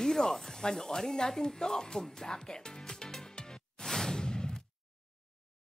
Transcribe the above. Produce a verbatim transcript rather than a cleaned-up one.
Hero. Panoorin natin to kung bakit.